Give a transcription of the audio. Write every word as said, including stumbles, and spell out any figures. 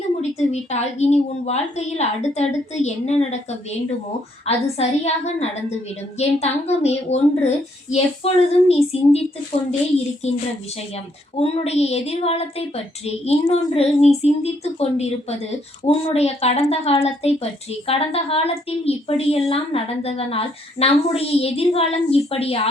முடித்து விட்டால் இனி உன் வாழ்க்கையில் அடுத்தடுத்து என்ன நடக்க வேண்டுமோ அது சரியாக நடந்துவிடும். என் தங்கமே, ஒன்று எப்பொழுதும் நீ சிந்தித்து கொண்டே இருக்கின்ற விஷயம் உன்னுடைய எதிர்காலத்தை பற்றி. இன்னொன்று நீ சிந்தித்து கொண்டிருப்பது உன்னுடைய கடந்த காலத்தை பற்றி. கடந்த காலத்தில் இப்படியெல்லாம் நடந்ததனால் நம்முடைய எதிர்காலம் இப்படி.